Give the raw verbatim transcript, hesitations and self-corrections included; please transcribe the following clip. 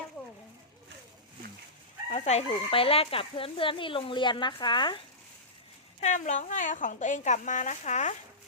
เอาใส่ถุงไปแลกกับเพื่อนๆที่โรงเรียนนะคะ ห้ามร้องไห้เอาของตัวเองกลับมานะคะ